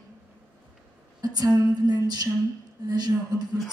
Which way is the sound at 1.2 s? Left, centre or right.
Right.